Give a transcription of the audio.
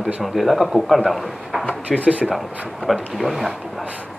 のデータがここからダウンロード、抽出してダウンロードすることができるようになっています。